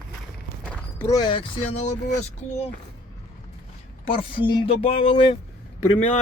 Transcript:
Проекція на лобове скло. Парфум додали. Преміальний.